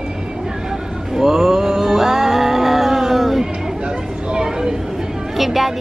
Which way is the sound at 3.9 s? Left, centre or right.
Right.